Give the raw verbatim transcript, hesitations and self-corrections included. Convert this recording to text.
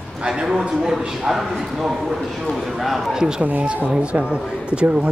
I never went to war at the Shore. I don't even know if War at the Shore was around. He was going to ask him. He was going to, did you ever went